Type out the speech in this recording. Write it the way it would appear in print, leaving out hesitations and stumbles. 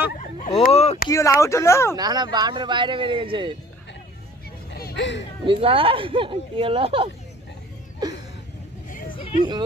ও কি হলো, আউট হলো? না না, বাউন্ডারির বাইরে বেরিয়ে গেছে। মিশা কি হলো?